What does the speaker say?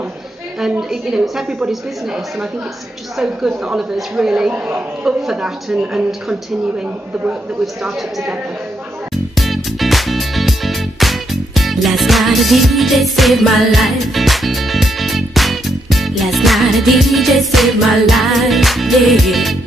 And you know, it's everybody's business, and I think it's just so good that Oliver's really up for that and continuing the work that we've started together. Last night a DJ saved my life. Last night a DJ saved my life, yeah.